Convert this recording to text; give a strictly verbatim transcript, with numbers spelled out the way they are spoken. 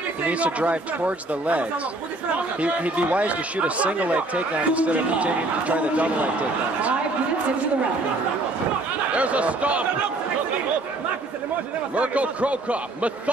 He needs to drive towards the legs. He, he'd be wise to shoot a single leg takedown instead of continuing to try the double leg takedown. Five minutes into the round. There's a stop. Mirko Cro Cop.